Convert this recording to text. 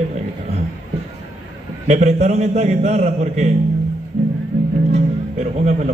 Me prestaron esta guitarra porque... Pero póngamelo.